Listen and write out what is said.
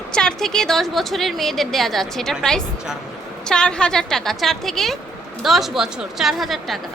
4 থেকে 10 বছরের মেয়েদের দেয়া যাচ্ছে। এটার প্রাইস 4000 টাকা। 4 থেকে 10 বছর 4000 টাকা।